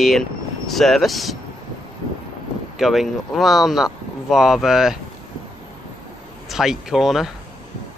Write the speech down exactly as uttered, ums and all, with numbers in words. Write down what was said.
Service going round that rather tight corner.